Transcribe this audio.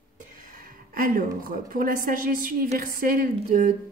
Alors, pour la sagesse universelle de